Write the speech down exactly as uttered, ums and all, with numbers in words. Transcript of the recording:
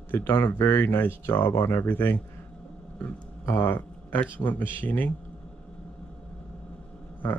They've done a very nice job on everything. Uh, excellent machining. Uh,